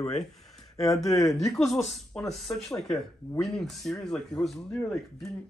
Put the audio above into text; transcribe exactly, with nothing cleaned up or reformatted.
Way. And uh, Nicholas was on a such like a winning series, like he was literally like beating.